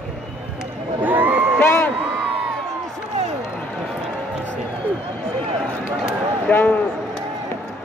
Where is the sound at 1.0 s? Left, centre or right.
Right.